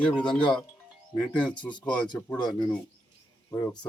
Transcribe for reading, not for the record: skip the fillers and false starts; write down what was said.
విధంగా మెయింటెనెన్స్ చూసుకోవాలని చెప్పి కూడా నేను మరి ఒకసారి.